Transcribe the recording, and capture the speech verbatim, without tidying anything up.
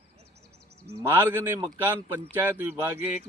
માર્ગ અને મકાન પંચાયત વિભાગે એક.